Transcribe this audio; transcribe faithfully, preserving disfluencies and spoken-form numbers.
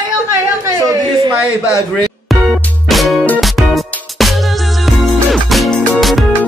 Okay, okay. So this is my bag.